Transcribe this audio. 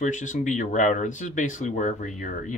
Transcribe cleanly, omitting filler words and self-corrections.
Switch, this is going to be your router. This is basically wherever your,